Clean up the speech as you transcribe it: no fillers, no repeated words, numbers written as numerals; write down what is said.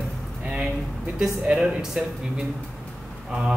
And with this error itself we will